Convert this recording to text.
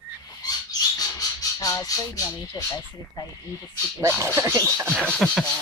I was reading on the internet, they said if they eat a cigarette,